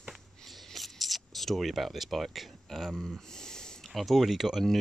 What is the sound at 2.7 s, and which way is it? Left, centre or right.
Speech, centre.